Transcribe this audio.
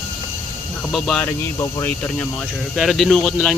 Nakababa rin yung evaporator niya mga sir. Pero dinukot na lang.